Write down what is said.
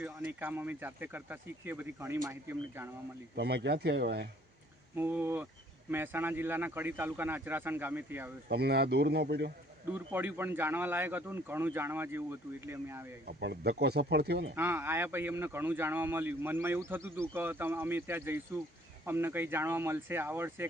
અને એ કામ અમે જાતે કરતા શીખીએ, બધી ઘણી માહિતી અમને જાણવા મળી. તમે ક્યાંથી આવ્યા? હું મહેસાણા જિલ્લાના કડી તાલુકાના અચરાસણ ગામેથી આવ્યો છું. તમને આ દૂર ન પડ્યો? દૂર પડ્યું, પણ જાણવા લાયક હતું ને ઘણું જાણવા જેવું હતું એટલે અમે આવ્યા. પણ ધક્કો સફળ થયો ને? હા, આયા પછી અમને ઘણું જાણવા મળ્યું. મનમાં એવું થતું હતું કે અમે ત્યાં જઈશું, અમને કંઈ જાણવા મળશે, આવડશે.